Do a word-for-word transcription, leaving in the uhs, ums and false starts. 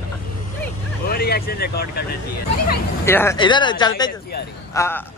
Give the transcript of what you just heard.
वो reaction record करना चाहिए। इधर चलते।